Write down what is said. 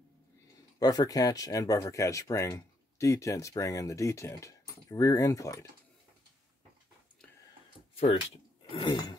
Buffer catch and buffer catch spring, detent spring and the detent, rear end plate. First,